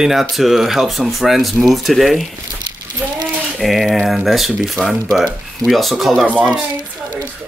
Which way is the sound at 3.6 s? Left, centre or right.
Centre.